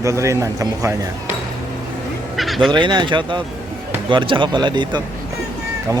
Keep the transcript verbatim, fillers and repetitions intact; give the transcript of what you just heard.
Idol Renan, kamukha niya. Idol Renan, shout out. Gwardiya ka pala dito. Kamukha.